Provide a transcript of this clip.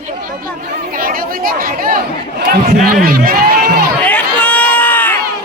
It's.